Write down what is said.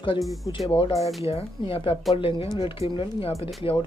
का जो कि कुछ अबाउट आया गया है, यहाँ पे आप पढ़ लेंगे। रेड क्रिमिनल यहाँ पे देख लिया।